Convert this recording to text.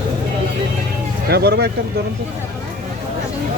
হ্যাঁ, বড় ভাই, একটা ধরুন তো।